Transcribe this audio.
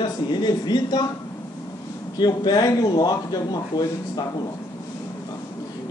Assim, ele evita que eu pegue um lock de alguma coisa que está com lock. Tá?